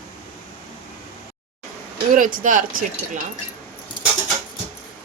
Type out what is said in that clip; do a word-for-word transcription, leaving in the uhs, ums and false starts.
ஊற வச்சு தான் அரைச்சி எடுத்துக்கலாம்.